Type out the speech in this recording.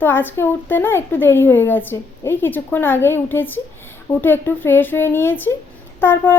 তো আজকে উঠতে না একটু দেরি হয়ে গেছে, এই কিছুক্ষণ আগেই উঠেছি, উঠে একটু ফ্রেশ হয়ে নিয়েছি। তারপর।